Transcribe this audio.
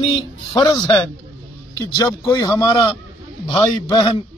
फर्ज है कि जब कोई हमारा भाई बहन।